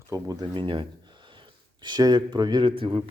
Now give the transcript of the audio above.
Хто буде міняти. Ще як провірити, ви.